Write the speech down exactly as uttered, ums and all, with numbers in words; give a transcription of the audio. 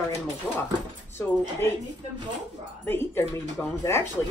Our animals raw. So they eat them bones raw. They eat their meaty bones. And actually,